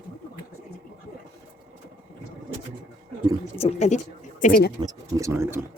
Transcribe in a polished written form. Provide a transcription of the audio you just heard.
So, end it. Same, same, yeah.